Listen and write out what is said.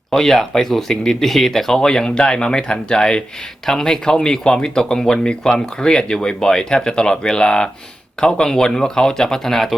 เขาอยากไปสู่สิ่งดีๆ แต่เขาก็ยังได้มาไม่ทันใจทำให้เขามีความวิตกกังวลมีความเครียดอยู่บ่อยๆ แทบจะตลอดเวลา เขากังวลว่าเขาจะพัฒนาตัว